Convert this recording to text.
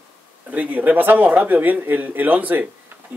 Ricky, repasamos rápido bien el 11.